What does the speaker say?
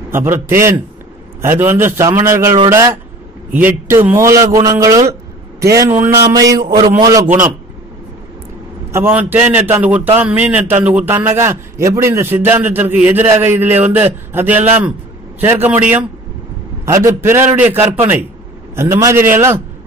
அப்புறம் தேன், அது வந்து சமணர்களோட 8 மூல குணங்களுள் தேன் உண்ணாமை ஒரு மூல குணம். அப்ப அவன் தேன் எத்தாந்து கொடுத்தான், மீன் எத்தாந்து கொடுத்தான்னாக்கா எப்படி இந்த சித்தாந்தத்திற்கு எதிராக இதுல வந்து அதையெல்லாம் சேர்க்க முடியும்? அது பிறருடைய கற்பனை. அந்த மாதிரி எல்லாம்.